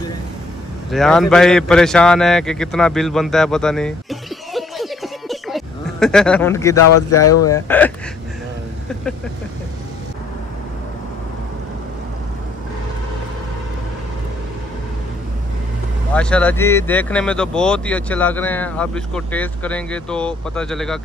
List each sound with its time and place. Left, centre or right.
0.8 s a man's voice: centre
7.2 s speech: left
7.4 s speech: centre
16.1 s speech: centre